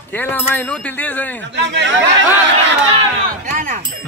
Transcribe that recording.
¿Quién es la más inútil, dice? La mexicana.